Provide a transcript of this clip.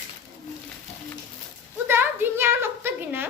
Bu da Dünya Nokta Günü.